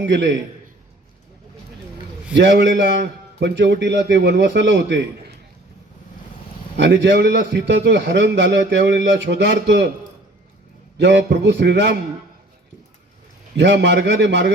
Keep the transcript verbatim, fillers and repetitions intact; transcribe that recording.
गेले. ज्या वेळेला पंचवटीला ते वनवासाला होते आणि ज्या वेळेला सीताचं हरण झालं, त्यावेळेला शोधार्थ जेव्हा प्रभू श्रीराम ह्या मार्गाने मार्ग.